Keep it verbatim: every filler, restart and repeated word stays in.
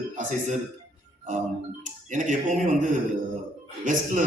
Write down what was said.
As I said, எனக்கு எப்போவுமே வந்து வெஸ்டில்.